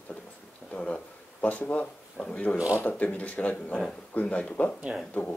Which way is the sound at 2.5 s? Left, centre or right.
Centre.